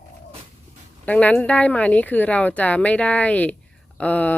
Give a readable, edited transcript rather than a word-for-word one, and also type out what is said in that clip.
ดังนั้นได้มานี้คือเราจะไม่ได้